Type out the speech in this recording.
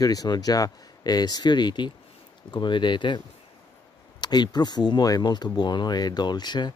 Fiori sono già sfioriti, come vedete, e il profumo è molto buono e dolce.